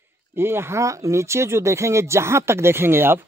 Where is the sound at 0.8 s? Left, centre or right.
Right.